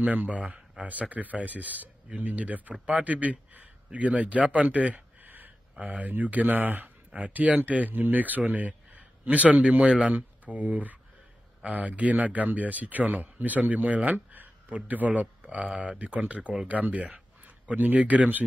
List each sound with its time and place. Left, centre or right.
0.0 s speech: right
5.2 s a sound: right
5.8 s speech: right
7.1 s speech: right
10.1 s speech: right